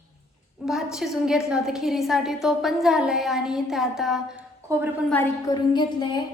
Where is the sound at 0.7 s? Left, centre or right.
Centre.